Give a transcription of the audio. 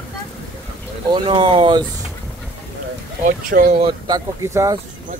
Unos 8 tacos quizás.